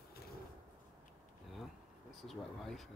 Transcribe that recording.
You know, this is what life